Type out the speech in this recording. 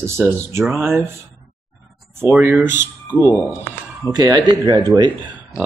It says drive for your school. Okay, I did graduate.